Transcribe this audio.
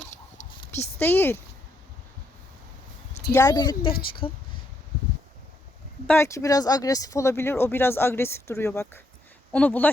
Pis değil. Gel birlikte çıkalım. Belki biraz agresif olabilir. O biraz agresif duruyor bak. Ona bulaş.